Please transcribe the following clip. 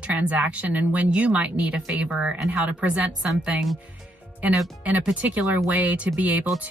Transaction and when you might need a favor and how to present something in a particular way to be able